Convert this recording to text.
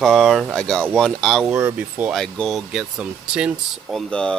Car. I got 1 hour before I go get some tint on the